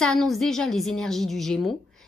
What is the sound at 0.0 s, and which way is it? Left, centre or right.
A woman's voice, centre.